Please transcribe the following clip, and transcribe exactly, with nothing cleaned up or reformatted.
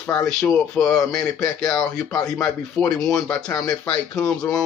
Finally show up for uh, Manny Pacquiao. He probably he might be forty-one by the time that fight comes along.